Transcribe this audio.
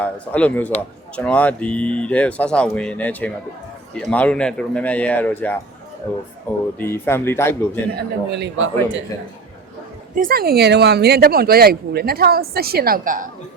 ဆိုအဲ့လိုမျိုးဆိုတော့ကျွန်တော်ကဒီတဲ့ဆဆဝင်တဲ့အချိန်မှာဒီအမားတို့နဲ့တော်တော်များများရဲရတော့ကြာဟိုဒီ family type လို့ဖြစ်နေ အဲ့လိုမျိုးလေးပေါ့။ အဲ့လိုမျိုးဖြစ်နေ။ ဒီစငယ်ငယ်တုန်းကမင်းနဲ့ဓာတ်ပုံတွဲရိုက်ဖူးလေ2018လောက်က။